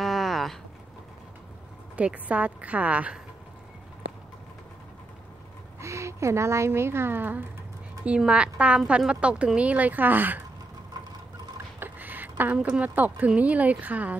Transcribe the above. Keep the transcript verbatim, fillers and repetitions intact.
เท็กซัสค่ะ เห็นอะไรไหมคะ หิมะตามพัดมาตกถึงนี่เลยค่ะ ตามกันมาตกถึงนี่เลยค่ะ